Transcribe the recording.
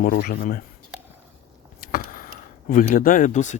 Замороженими. Виглядає досить.